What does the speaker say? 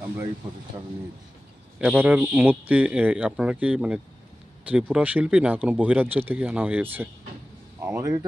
আমরা এই প্রচেষ্টাটা নিয়েছি। এবারের মূর্তি আপনারা কি মানে ত্রিপুরা শিল্পী না কোনো বহিরাজ্য থেকে আনা হয়েছে? আমাদের এটা।